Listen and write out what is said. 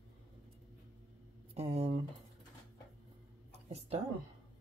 And it's done.